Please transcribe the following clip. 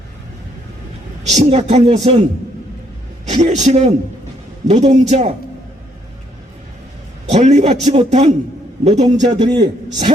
심각한 것은 휴게실은 노동자, 권리받지 못한 노동자들이.